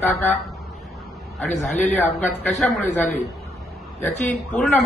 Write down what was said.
का आणि झालेले अपघात कशामुळे झाले याची पूर्ण.